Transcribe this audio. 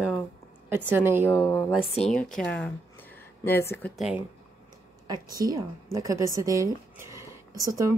Eu adicionei o lacinho que a Nezuko tem aqui, ó, na cabeça dele. Eu só tô um